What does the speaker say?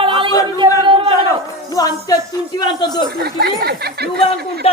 నువ్వు అంత ఎత్తుంటివి, అంత దొడ్డుంటివి, నువ్వు అనుకుంటా.